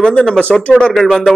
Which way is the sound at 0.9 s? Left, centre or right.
Centre.